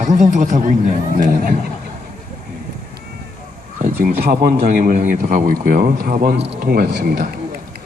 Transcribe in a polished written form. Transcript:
작은 선수가 타고 있네요. 네. 자, 지금 4번 장애물 향해서 가고 있고요. 4번 통과했습니다.